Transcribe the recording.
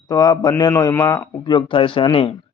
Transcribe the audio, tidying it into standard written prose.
તો આ બંનેનો એમાં ઉપયોગ થાય છે. અને